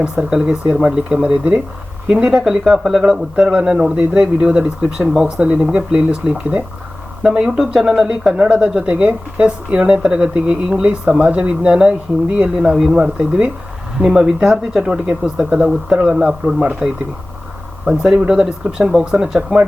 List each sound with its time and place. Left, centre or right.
0.0 s speech: centre
2.0 s speech: centre